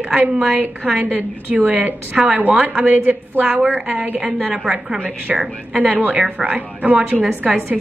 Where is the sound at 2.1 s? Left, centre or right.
Centre.